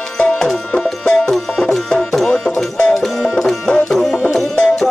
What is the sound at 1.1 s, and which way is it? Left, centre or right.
Music, centre.